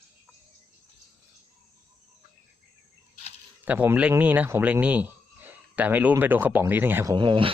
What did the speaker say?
แต่ผมเล็งนี่นะ ผมเล็งนี่ แต่ไม่รู้มันไปโดนกระป๋องนี้ได้ไง ผมงง